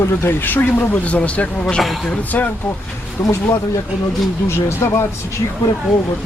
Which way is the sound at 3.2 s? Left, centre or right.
Left.